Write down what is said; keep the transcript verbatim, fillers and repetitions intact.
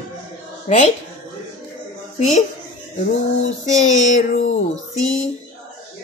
Right. फिर रू से रूसी।